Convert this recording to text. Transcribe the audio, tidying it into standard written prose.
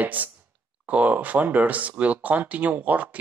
Its co-founders will continue working.